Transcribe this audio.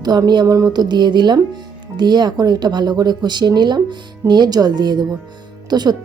তো আমি আমার মতো দিয়ে দিলাম। দিয়ে এখন এটা ভালো করে কষিয়ে নিলাম, নিয়ে জল দিয়ে দেবো। তো সত্যি।